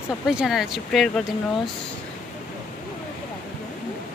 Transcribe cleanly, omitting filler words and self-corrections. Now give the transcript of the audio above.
सबैजनाले चाहिँ प्रेयर गरिदिनुहोस्।